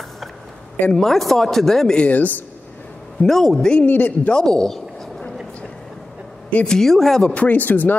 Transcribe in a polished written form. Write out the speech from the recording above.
And my thought to them is, no, they need it double. If you have a priest who's not